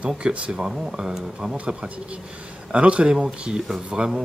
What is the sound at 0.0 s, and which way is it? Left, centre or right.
Speech, right.